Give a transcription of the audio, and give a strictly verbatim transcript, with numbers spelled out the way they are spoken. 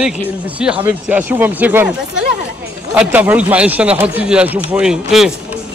ليكي البسيه يا حبيبتي، أشوف امسكه أنا. بس أقول لك على حاجة. حتى فاروق معلش أنا أحط ايدي اشوفه إيه إيه.